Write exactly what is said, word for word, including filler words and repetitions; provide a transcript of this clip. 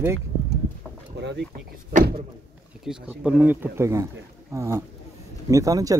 Bek Пробег ikki yuz qirq bir ming. ikki yuz qirq bir ming yurib turibdi ekan. Ha. Metan.